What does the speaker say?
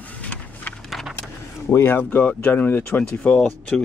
We have got January the 24th,